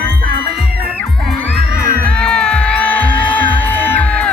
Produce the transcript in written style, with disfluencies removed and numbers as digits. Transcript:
นางสาวมณีรัตน์แสงอาราม นางสาวเจมา